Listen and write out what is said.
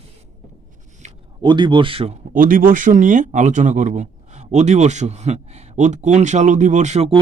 অধিবর্ষ, অধিবর্ষ নিয়ে আলোচনা করব। অধিবর্ষ কোন সাল অধিবর্ষ, কোন